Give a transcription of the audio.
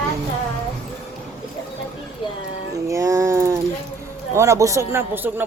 Isang latiya. Ayan. Oh, nabusog na, busog na.